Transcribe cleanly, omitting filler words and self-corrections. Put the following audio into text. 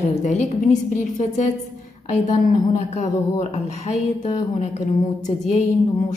غير ذلك. بالنسبة للفتاة أيضا هناك ظهور الحيض، هناك نمو الثديين، نمو.